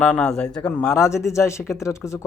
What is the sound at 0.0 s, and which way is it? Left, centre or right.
Speech, left.